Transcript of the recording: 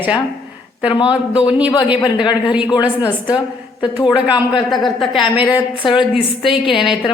तर मग दोन्ही बघेपर्यंत, कारण घरी कोणच नसतं, तर थोडं काम करता करता कॅमेऱ्यात सरळ दिसतंय की नाही, नाहीतर.